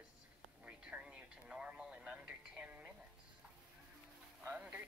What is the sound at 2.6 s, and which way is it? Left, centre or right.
Music, centre.